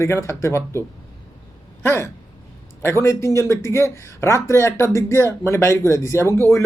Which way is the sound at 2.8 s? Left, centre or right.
Left.